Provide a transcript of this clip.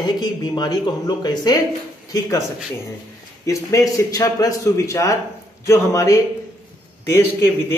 हैं कि बीमारी को हम लोग कैसे ठीक कर सकते हैं। इसमें शिक्षाप्रद सुविचार जो हमारे देश के विदेश।